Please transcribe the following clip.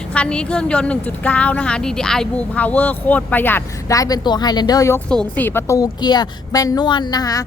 คันนี้เครื่องยนต์ 1.9 นะคะ DDI Blue Power โคตรประหยัด ได้เป็นตัว Highlander ยกสูง 4 ประตูเกียร์ manual นะคะ